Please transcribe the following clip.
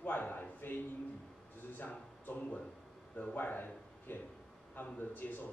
外来非英语，就是像中文的外来片，他们的接受。